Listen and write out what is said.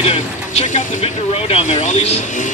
Check out the vendor row down there. All these.